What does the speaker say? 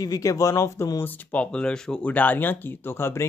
TV के one of the most popular show Udaariyan की तो खबरें।